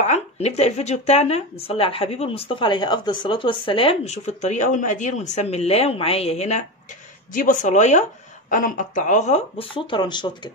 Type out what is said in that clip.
طبعا نبدا الفيديو بتاعنا، نصلي على الحبيب المصطفى عليه أفضل الصلاة والسلام، نشوف الطريقة والمقادير ونسمي الله. ومعايا هنا دي بصلايه أنا مقطعاها، بصوا طرنشات كده.